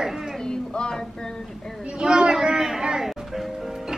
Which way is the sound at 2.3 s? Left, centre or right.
Right.